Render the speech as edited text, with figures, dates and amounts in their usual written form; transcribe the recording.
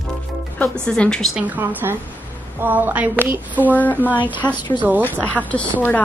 Hope this is interesting content. While I wait for my test results, I have to sort